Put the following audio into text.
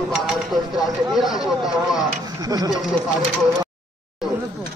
बाहर तो इस तरह से निराश होता हुआ स्टेज से फारिग हो।